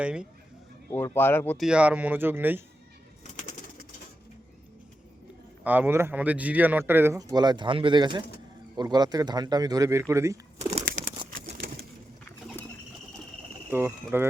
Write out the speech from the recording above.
দেয়নি, ওর পায়রার প্রতি আর মনোযোগ নেই। আর বন্ধুরা আমাদের জিরিয়া নটটারে দেখো গলায় ধান বেঁধে গেছে, ওর গলার থেকে ধানটা আমি ধরে বের করে দিই। তো ওটাকে।